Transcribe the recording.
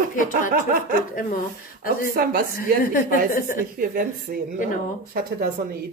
Petra tüftelt immer. Also, ob es dann was wird, ich weiß es nicht. Wir werden es sehen. Ne? Genau. Ich hatte da so eine Idee.